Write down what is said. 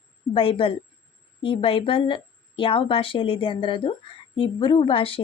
Bible. ಈ Bible ಯಾವ ಭಾಷೆಯಲ್ಲಿದೆ ಅಂದ್ರೆ ಅದು ಹಿಬ್ರೂ ಭಾಷೆ.